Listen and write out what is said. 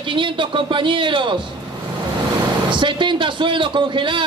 500 compañeros, 70 sueldos congelados.